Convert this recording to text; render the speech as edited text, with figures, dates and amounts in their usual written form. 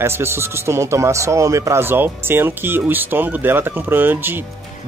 As pessoas costumam tomar só omeprazol, sendo que o estômago dela tá com problema de